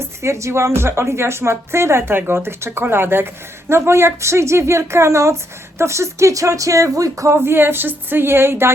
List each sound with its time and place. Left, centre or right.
0.2 s speech: right
7.3 s speech: right